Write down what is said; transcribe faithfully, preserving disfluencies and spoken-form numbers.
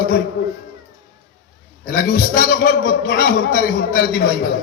এলাকি উস্তাদ হর বদদুআ হরতারে হরতারে দিবাই।